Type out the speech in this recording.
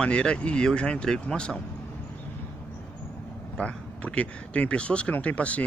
Maneira e eu já entrei com uma ação. Tá? Porque tem pessoas que não têm paciência.